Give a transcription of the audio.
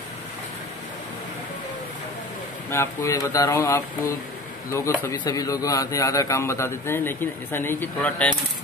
मैं आपको ये बता रहा हूँ, आपको लोगों सभी लोगों आधे आधा काम बता देते हैं, लेकिन ऐसा नहीं कि थोड़ा टाइम।